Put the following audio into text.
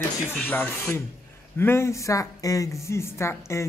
Que c'est de la frime. Mais ça existe, ça.